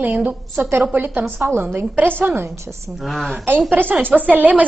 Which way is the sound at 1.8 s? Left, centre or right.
Right.